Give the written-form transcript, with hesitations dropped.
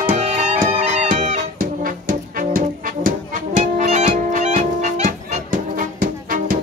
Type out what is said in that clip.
(no speech)